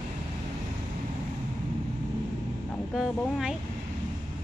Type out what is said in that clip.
Động cơ 4 máy.